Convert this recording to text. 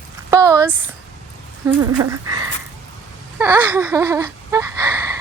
Pose.